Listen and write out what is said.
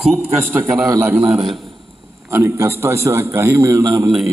खूप कष्ट करावे लागणार आहेत आणि कष्टाशिवाय काही मिळणार नाही.